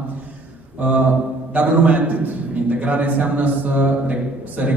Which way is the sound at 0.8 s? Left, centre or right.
Right.